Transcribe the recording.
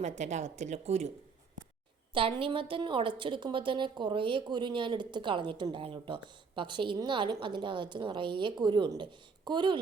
മത്തന്റെ അകത്തുള്ള കുരു. തണ്ണിമത്തൻ ഉടച്ചെടുക്കുമ്പോൾ തന്നെ കുറേ കുരു ഞാൻ എടുത്ത് കളഞ്ഞിട്ടുണ്ടായിരുന്നു കേട്ടോ. പക്ഷേ എന്നാലും അതിന്റെ അകത്ത് നിറയെ കുരുണ്ട്. കുരു.